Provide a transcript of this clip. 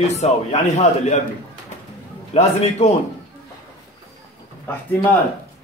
يساوي، يعني هذا اللي قبله لازم يكون احتمال.